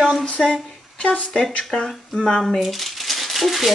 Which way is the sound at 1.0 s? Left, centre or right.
Left.